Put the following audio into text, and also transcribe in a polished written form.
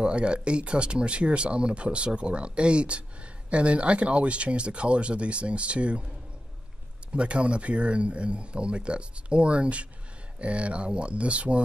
I got 8 customers here, so I'm going to put a circle around 8. And then I can always change the colors of these things too by coming up here and I'll make that orange. And I want this one.